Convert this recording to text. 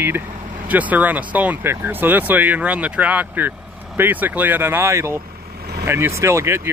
Just to run a Stonepicker. So this way you can run the tractor basically at an idle and you still get